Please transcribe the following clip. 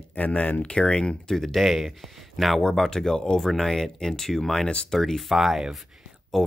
and then carrying through the day. Now we're about to go overnight into minus 35.